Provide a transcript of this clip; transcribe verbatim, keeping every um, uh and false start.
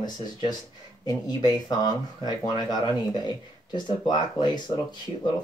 This is just an eBay thong, like one I got on eBay. Just a black lace, little cute little